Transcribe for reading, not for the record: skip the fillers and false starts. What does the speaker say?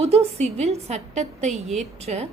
பொது சிவில் சட்டத்தை ஏற்ற.